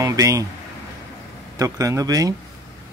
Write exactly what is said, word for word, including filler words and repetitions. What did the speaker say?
Bem, tocando bem.